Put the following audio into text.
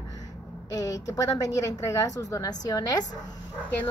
Que puedan venir a entregar sus donaciones. Que